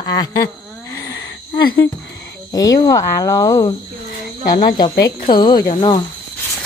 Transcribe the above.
À. Ý họ à lo. Cho nó cho bé khứ cho nó.